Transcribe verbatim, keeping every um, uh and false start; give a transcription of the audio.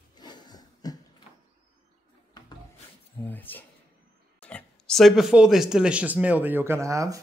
Right. So before this delicious meal that you're gonna have,